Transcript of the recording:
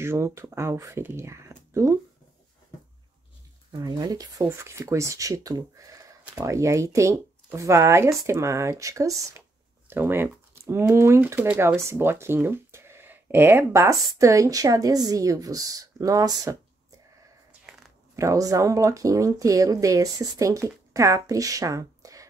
Junto ao feriado. Ai, olha que fofo que ficou esse título. Ó, e aí tem várias temáticas. Então, é muito legal esse bloquinho. É bastante adesivos. Nossa, pra usar um bloquinho inteiro desses, tem que caprichar.